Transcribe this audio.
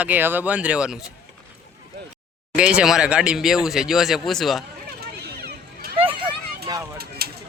કે હવે બંધ રહેવાનું છે. ગઈ છે, મારે ગાડીમાં બેવું છે, જો છે પૂછવા.